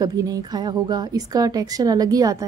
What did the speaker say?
कभी नहीं खाया होगा। इसका टेक्सचर अलग ही आता है।